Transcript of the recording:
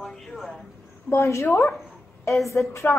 Bonjour is the